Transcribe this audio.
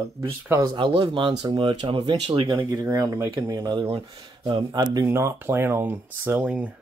Just because I love mine so much, I'm eventually going to get around to making me another one. I do not plan on selling.